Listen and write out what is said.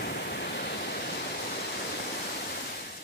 (no speech)